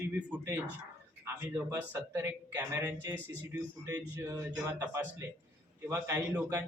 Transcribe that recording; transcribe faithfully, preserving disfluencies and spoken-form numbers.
T V footage आम्ही जवळपास सत्तर एक कॅमेऱ्यांचे C C T V footage जेव्हा तपासले तेव्हा काही लोकांचे.